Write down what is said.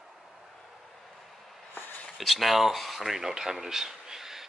It's now, I don't even know what time it is.